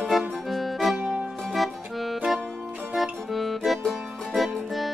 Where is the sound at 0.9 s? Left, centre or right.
Right.